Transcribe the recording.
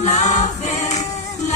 Loving.